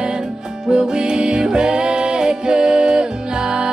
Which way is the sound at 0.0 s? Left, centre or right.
Right.